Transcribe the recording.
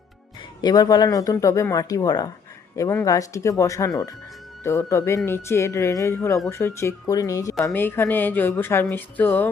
এবার পালা নতুন টবে মাটি ভরা এবং গাছটিকে বসানোর। তো টবের নিচে ড্রেনেজ হোল অবশ্যই চেক করে নিয়েছি। আমি এখানে জৈব সার মিশ্রিত।